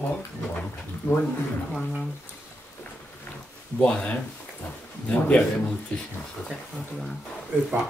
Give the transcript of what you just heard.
Buono. Buono, buono. Buona, eh? Mi piace moltissimo. Sì, molto buona. E fa.